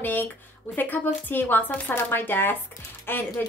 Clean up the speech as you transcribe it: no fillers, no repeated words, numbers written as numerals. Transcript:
With a cup of tea whilst I'm sat at my desk, and the